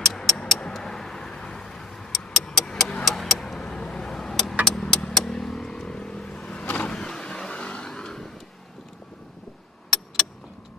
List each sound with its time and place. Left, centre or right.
0.0 s vehicle: centre
2.4 s a sound: centre
3.1 s vehicle: centre
3.6 s vehicle: centre
4.6 s a sound: centre
5.1 s vehicle: centre
6.9 s vehicle: centre